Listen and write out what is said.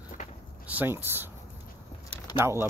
Saints. Now 11.